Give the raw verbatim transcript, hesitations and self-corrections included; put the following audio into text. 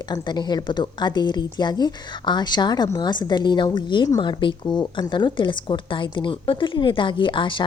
ಅಂತಲೇ ಹೇಳ್ಬೋದು. ಅದೇ ರೀತಿಯಾಗಿ ಆಷಾಢ ಮಾಸದಲ್ಲಿ ನಾವು ಏನು ಮಾಡಬೇಕು ಅಂತಲೂ ತಿಳಿಸ್ಕೊಡ್ತಾ ಇದ್ದೀನಿ. ಮೊದಲನೇದಾಗಿ ಆಷಾಢ.